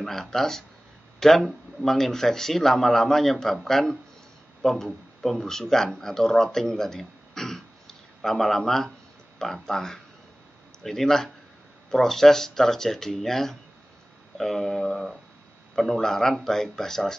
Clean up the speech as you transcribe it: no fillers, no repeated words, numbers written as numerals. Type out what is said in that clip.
Atas dan menginfeksi, lama-lama menyebabkan pembusukan atau rotting tadi. Lama-lama patah. Inilah proses terjadinya penularan baik basal.